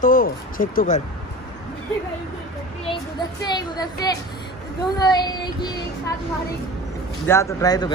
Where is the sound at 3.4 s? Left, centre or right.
Centre.